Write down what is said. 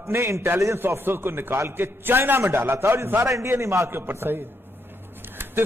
अपने intelligence officer को निकाल के चाइना में डाला था और ये सारा इंडियन दिमाग के ऊपर था। सही। तो।